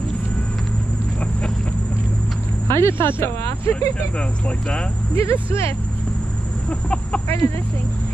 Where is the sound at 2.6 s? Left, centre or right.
Left.